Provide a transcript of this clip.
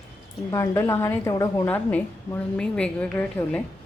पण भांडं लहान आहे तेवढं होणार नाही, म्हणून मी वेगवेगळं ठेवलं आहे.